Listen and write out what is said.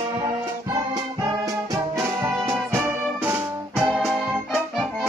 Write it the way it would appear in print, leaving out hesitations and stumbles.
(no speech)